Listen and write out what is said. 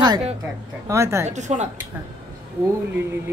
থাক, থাক, থাক। আমার থাক। একটু শোনা। ও লি লি।